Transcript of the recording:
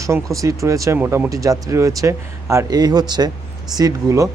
অসংখ্য সিট রয়েছে, মোটামুটি যাত্রী রয়েছে। আর এই হচ্ছে সিটগুলো।